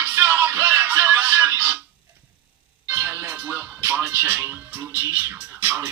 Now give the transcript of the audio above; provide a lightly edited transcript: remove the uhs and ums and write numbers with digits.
Silver, pay attention. Cadillac whip, ball chain, new G on.